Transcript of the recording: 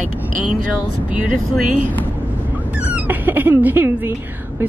Like angels beautifully. And Jamesy was